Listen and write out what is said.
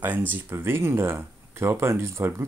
Ein sich bewegender Körper, in diesem Fall